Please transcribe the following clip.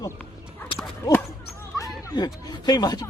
선생님 맞을.